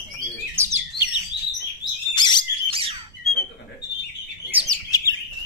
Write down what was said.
Nggih. Kowe ikut kan, Dek?